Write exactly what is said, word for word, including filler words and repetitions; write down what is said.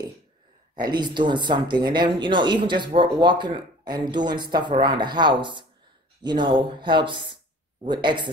At least doing something. And then, you know, even just work, walking and doing stuff around the house, you know, helps with exercise.